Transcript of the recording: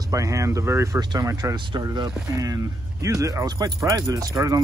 By hand, the very first time I tried to start it up and use it, I was quite surprised that it started on